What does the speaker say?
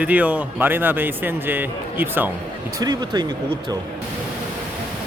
드디어 마리나 베이 샌즈에 입성. 이 트리부터 이미 고급져.